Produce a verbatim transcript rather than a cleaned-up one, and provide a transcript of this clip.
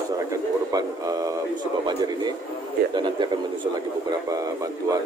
Masyarakat korban uh, musibah banjir ini ya. Dan nanti akan menyusul lagi beberapa bantuan.